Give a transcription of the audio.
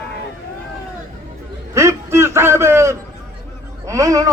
ইফতি সাহেবের মনোনয়ন।